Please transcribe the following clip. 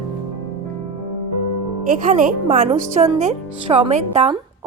এখানে মানুষজনদের শ্রমের দাম।